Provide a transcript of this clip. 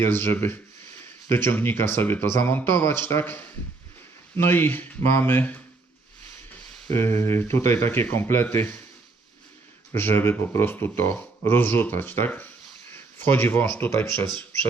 Jest, żeby do ciągnika sobie to zamontować, tak? No i mamy tutaj takie komplety, żeby po prostu to rozrzucać, tak? Wchodzi wąż tutaj przez